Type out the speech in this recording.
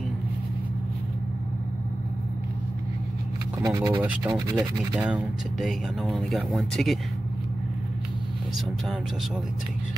Come on, Gold Rush, don't let me down today. I know I only got one ticket, but sometimes that's all it takes.